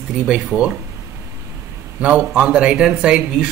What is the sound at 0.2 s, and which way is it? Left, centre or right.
Speech, centre.